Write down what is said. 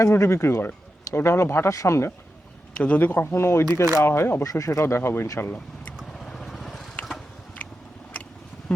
রুটি বিক্রি করে, ওটা হলো ভাটার সামনে। তো যদি কখনো ওইদিকে যাওয়া হয় অবশ্যই সেটাও দেখাবো ইনশাল্লাহ।